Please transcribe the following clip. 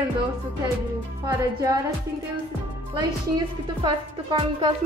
Ou se tu quer de fora de hora, assim, tem os lanchinhos que tu faz, que tu come com as